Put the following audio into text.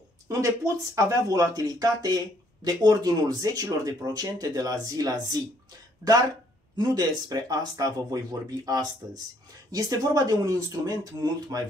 unde poți avea volatilitate de ordinul zecilor de procente de la zi la zi. Dar nu despre asta vă voi vorbi astăzi. Este vorba de un instrument mult mai